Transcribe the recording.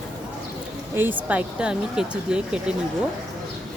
এই স্পাইকটা আমি কেচি দিয়ে কেটে নিব।